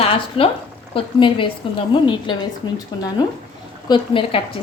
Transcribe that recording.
లాస్ట్లో కొత్తిమీర వేసుకుందాము. నీటిలో వేసుకుని ఉంచుకున్నాను. కొత్తిమీర కట్ చేసి.